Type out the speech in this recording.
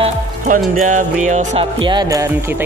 Honda Brio Satya dan kita.